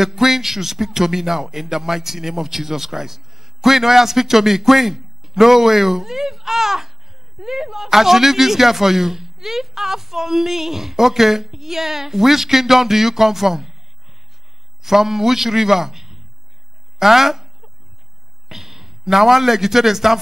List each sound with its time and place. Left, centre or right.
0.0 s a man's voice: centre
14.8 s a man's voice: centre
18.5 s a man's voice: centre